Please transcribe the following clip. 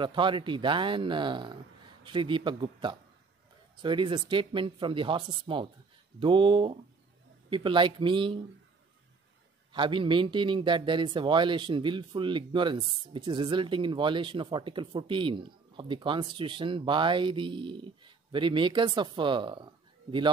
Authority than Shri Deepak Gupta. So it is a statement from the horse's mouth. Though people like me have been maintaining that there is a violation, willful ignorance, which is resulting in violation of Article 14 of the Constitution by the very makers of the law.